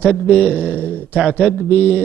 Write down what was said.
تعتد.